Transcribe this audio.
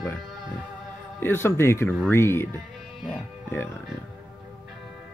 Yeah. It's something you can read. Yeah. Yeah.